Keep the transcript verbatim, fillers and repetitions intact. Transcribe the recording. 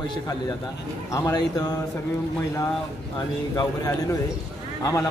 पैसे खाल्ले जातात. आम्हाला इथं सर्व महिला, आम्ही गावकरी आलेलो आहे. आम्हाला.